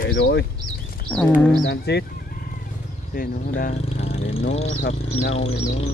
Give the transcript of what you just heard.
Rồi. Đang chết. Thì nó đang thả để nó hợp nhau thì nó.